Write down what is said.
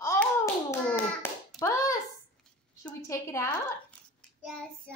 Oh, bus. Should we take it out? Yes.